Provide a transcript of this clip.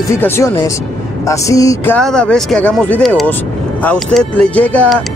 Notificaciones, así cada vez que hagamos videos, a usted le llega.